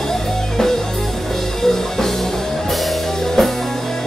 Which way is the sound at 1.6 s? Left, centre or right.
Centre.